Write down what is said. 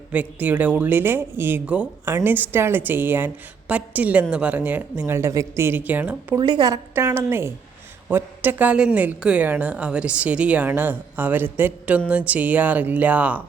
വ്യക്തിയുടെ ഉള്ളിലെ ego uninstall ചെയ്യാൻ പറ്റില്ലെന്ന് പറഞ്ഞ് നിങ്ങളുടെ വ്യക്തി ഇരിക്കുകയാണ്. പുള്ളി കറക്റ്റാണെന്നേ, ഒറ്റക്കാലിൽ നിൽക്കുകയാണ്. അവർ ശരിയാണ്, അവർ തെറ്റൊന്നും ചെയ്യാറില്ല.